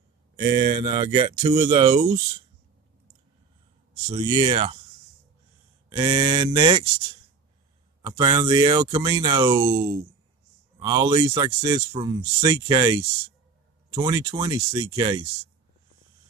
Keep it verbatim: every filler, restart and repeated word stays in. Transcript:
And I got two of those. So, yeah. And next, I found the El Camino. All these, like I said, from C-Case, twenty twenty C-Case.